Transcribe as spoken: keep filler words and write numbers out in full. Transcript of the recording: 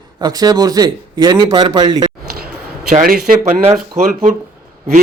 अक्षय बोरसे यांनी पार पाडली. चाळीस ते पन्नास खोल फूट.